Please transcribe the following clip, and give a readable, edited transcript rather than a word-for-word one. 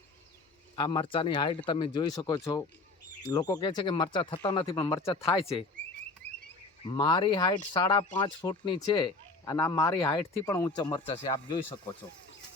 આ મરચાંની હાઈટ તમે જોઈ શકો છો. લોકો કહે છે કે મરચાં થતા નથી, પણ મરચાં થાય છે. મારી હાઈટ 5.5 ફૂટની છે અને આ મારી હાઈટથી પણ ઊંચા મરચાં છે, આપ જોઈ શકો છો.